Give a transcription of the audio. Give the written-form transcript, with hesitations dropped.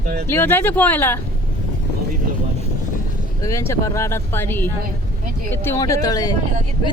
Leo, जायचं पोहायला? यांच्या पर रानात पाणी, किती मोठं तळ आहे.